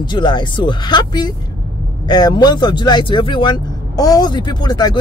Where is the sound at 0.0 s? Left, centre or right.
Centre.